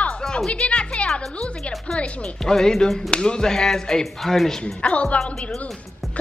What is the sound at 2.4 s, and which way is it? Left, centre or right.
Music, centre.